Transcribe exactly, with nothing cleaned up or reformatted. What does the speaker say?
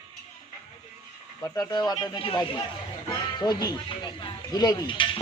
बटाटा वाटाण्याची भाजी, सोजी, जिलेबी.